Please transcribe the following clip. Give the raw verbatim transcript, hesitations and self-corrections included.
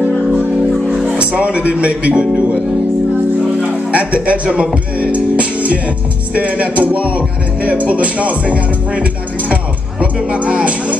A song that didn't make me good do it. At the edge of my bed, yeah, staring at the wall, got a head full of thoughts, ain't got a friend that I can call. Rubbing my eyes.